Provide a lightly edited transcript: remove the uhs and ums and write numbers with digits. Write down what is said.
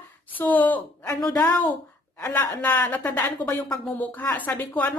So, ano daw, natandaan ko ba yung pagmumukha? Sabi ko, ano